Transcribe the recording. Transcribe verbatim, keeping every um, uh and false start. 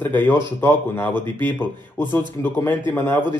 Istraga još u toku, navodi People. U sudskim dokumentima navodi